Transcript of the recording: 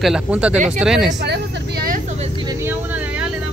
Que las puntas de los trenes. Para eso servía eso, si venía una de allá le daba.